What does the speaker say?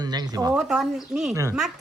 จังซี่บ่ โอ้ ตอนนี้ มัก